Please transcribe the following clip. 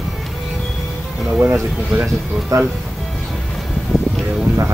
Una buena circunferencia escrotal, una